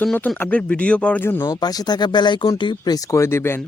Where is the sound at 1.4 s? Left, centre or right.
Left.